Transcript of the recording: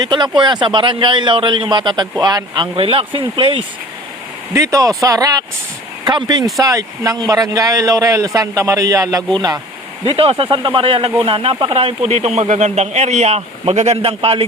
Dito lang po yan sa Barangay Laurel yung matatagpuan ang relaxing place dito sa Rocks Camping Site ng Barangay Laurel, Santa Maria, Laguna. Dito sa Santa Maria, Laguna, napakarami po ditong magagandang area, magagandang palig.